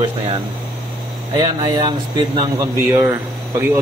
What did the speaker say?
Na yan. Ayan ay ang speed ng conveyor. Pag i-on